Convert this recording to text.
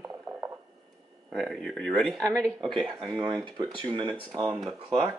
All right, are you ready? I'm ready. Okay, I'm going to put 2 minutes on the clock.